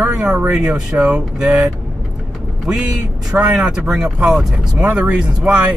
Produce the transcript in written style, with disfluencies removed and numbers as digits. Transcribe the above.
During our radio show that we try not to bring up politics. One of the reasons why